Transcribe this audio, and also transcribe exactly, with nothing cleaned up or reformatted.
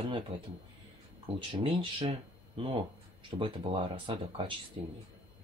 Поэтому лучше меньше, но чтобы это была рассада качественнее.